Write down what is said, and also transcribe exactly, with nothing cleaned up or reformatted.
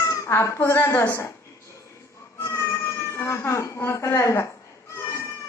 அப்புக்கு தான் தோசை. ஆஹா, உனக்கெல்லாம் இல்லை.